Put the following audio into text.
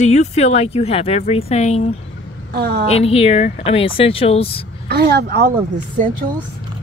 Do you feel like you have everything in here? I mean, essentials? I have all of the essentials.